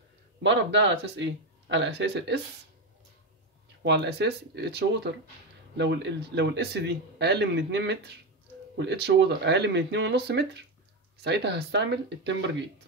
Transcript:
بعرف ده على أساس إيه؟ على أساس ال S وعلى أساس ال H water. لو ال S دي أقل من 2 متر وال H water أقل من 2.5 متر، ساعتها هستعمل ال timber gate.